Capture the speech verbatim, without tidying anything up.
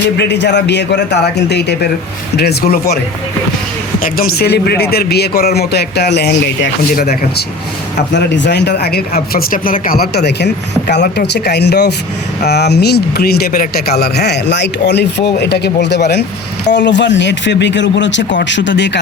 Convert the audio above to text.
Celebrity যারা বিয়ে করে তারা কিন্তু এই টাইপের ড্রেসগুলো পরে। একদম সেলিব্রিটিদের বিয়ে করার মতো একটা লেহেঙ্গা এটা এখন যেটা দেখাচ্ছি। আপনারা ডিজাইনটার আগে ফার্স্টে আপনারা কালারটা দেখেন। কালারটা হচ্ছে kind of mint green টাইপের একটা কালার, হ্যাঁ, লাইট অলিভ এটাকে বলতে পারেন। All over net ফেব্রিকের উপর হচ্ছে কট সুতা দিয়ে।